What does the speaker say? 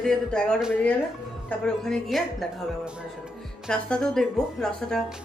যেতে তো 11টা বেজে যাবে, তারপরে ওখানে গিয়ে দেখা হবে আবার আপনাদের সাথে। রাস্তাতেও দেখবো, রাস্তাটা।